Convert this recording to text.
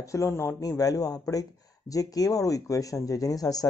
Epsilon નોટની value આપણે જે કે વાળું ઇક્વેશન છે, જેની સાથે.